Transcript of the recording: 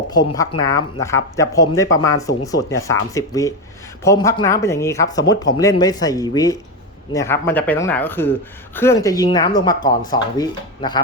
พรมพักน้ำนะครับ จะพรมได้ประมาณสูงสุดเนี่ย30 วิ พรมพักน้ำเป็นอย่างนี้ครับ สมมติผมเล่นไว้ 4 วิ เนี่ยครับ มันจะเป็นลักษณะก็คือเครื่องจะยิงน้ำลงมาก่อน 2 วินะครับ